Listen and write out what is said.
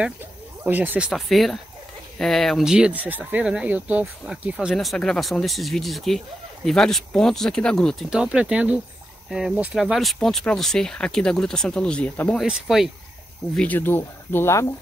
Hoje é sexta-feira, é um dia de sexta-feira, né? E eu tô aqui fazendo essa gravação desses vídeos aqui de vários pontos aqui da gruta. Então eu pretendo mostrar vários pontos para você aqui da Gruta Santa Luzia, tá bom? Esse foi o vídeo do lago.